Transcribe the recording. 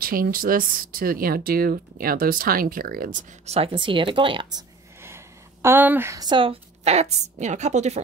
Change this to, do, those time periods so I can see at a glance. So that's, a couple different